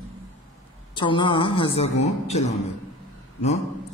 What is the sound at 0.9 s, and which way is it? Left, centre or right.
Speech, centre.